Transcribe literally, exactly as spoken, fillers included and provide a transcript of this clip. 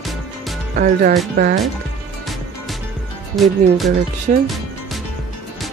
I'll right back with new collection.